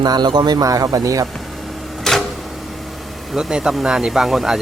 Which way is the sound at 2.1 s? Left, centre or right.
Centre.